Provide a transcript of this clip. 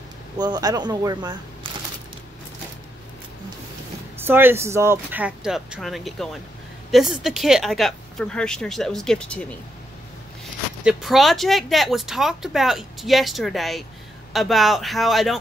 Well, I don't know where my... Sorry, this is all packed up trying to get going. This is the kit I got from Herrschner's that was gifted to me. The project that was talked about yesterday about how I don't